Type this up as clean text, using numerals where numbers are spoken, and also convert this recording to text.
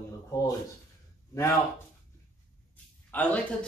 Inequalities. Now, I like to